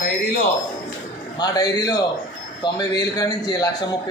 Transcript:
మా డైరీలో 90,000 కాడి నుంచి 1,30,000.